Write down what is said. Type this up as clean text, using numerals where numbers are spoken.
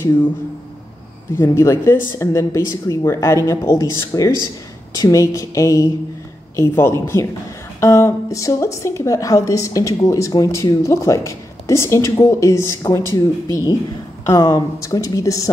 They're going to be like this, and then basically we're adding up all these squares to make a volume here. So let's think about how this integral is going to look like. This integral is going to be, it's going to be the sum.